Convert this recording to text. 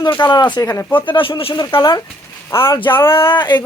সুন্দর কালার আছে এখানে, প্রত্যেকটা সুন্দর সুন্দর কালার। আর যারা।